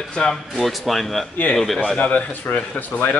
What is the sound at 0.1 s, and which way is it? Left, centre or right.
Speech, centre.